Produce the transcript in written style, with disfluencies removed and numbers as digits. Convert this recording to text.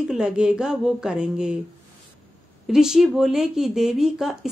लगेगा वो करेंगे। ऋषि बोले कि देवी का।